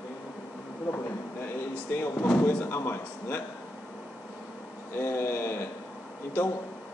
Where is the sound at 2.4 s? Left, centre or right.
Left.